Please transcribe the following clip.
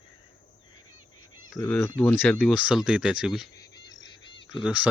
तर 2-4 दिवस चालतं आहे त्याचे बी. तर.